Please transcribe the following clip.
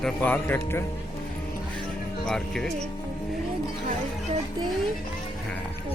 এটা পার্ক, একটা পার্কে। হ্যাঁ।